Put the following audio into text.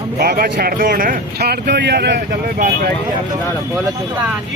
بابا چھڈ دو ہن۔ چھڈ دیو یار۔ چلو، بس پے گئی۔